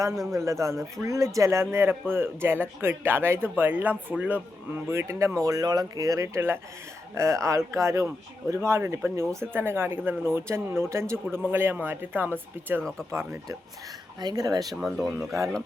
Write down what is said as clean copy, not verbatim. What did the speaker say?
എന്നുള്ളതാണ്. ഫുള്ള് ജലനിരപ്പ്, ജലക്കെട്ട്, അതായത് വെള്ളം ഫുള്ള് വീട്ടിന്റെ മുകളിലോളം കയറിയിട്ടുള്ള ആൾക്കാരും ഒരുപാടുണ്ട്. ഇപ്പം ന്യൂസിൽ തന്നെ കാണിക്കുന്നുണ്ട് 105 കുടുംബങ്ങളെയാണ് മാറ്റി താമസിപ്പിച്ചതെന്നൊക്കെ പറഞ്ഞിട്ട് ഭയങ്കര വിഷമം തോന്നുന്നു. കാരണം.